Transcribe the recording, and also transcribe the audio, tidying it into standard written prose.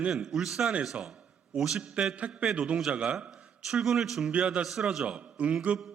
울산에서 50대 택배 노동자가 출근을 준비하다 쓰러져 응급